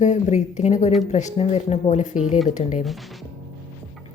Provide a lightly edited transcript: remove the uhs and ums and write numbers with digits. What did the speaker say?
ബ്രീത്തിങ്ങിനൊക്കെ ഒരു പ്രശ്നം വരുന്ന പോലെ ഫീൽ ചെയ്തിട്ടുണ്ടായിരുന്നു.